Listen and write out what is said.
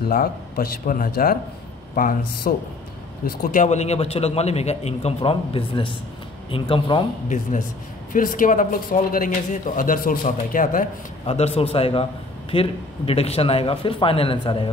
5,55,500। तो इसको क्या बोलेंगे बच्चों लोग मालूम है क्या? Income from business, income from business. फिर इसके बाद आप लोग सॉल्व करेंगे ऐसे तो अदर सोर्स आता है, क्या आता है? अदर सोर्स आएगा, फिर डिडक्शन आएगा, फिर फाइनल आंसर आएगा।